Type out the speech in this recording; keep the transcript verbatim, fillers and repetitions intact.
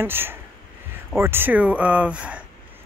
Inch or two of